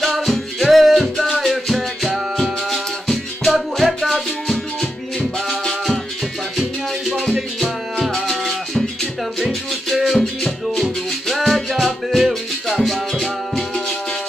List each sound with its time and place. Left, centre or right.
0.3 s music: centre
7.3 s music: centre